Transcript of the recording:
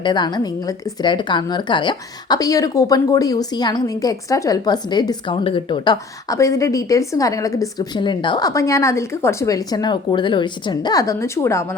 നിങ്ങൾ സ്ഥിരമായിട്ട് കാണുന്നവർക്കറിയാം. അപ്പോൾ ഈ ഒരു coupon code use ചെയ്യുകയാണെങ്കിൽ നിങ്ങൾക്ക് എക്സ്ട്രാ 12% ഡിസ്കൗണ്ട് കിട്ടും കേട്ടോ. അപ്പോൾ ഇതിന്റെ ഡീറ്റെയിൽസും കാര്യങ്ങളൊക്കെ ഡിസ്ക്രിപ്ഷനിൽ ഉണ്ടാവും. അപ്പോൾ ഞാൻ അതിലേക്ക് കുറച്ച് വെളിച്ചെണ്ണ കൂടുതൽ ഒഴിച്ചിട്ടുണ്ട്. അതൊന്ന് ചൂടാകുമ്പോൾ